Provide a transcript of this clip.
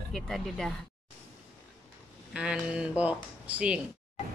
Kita udah unboxing.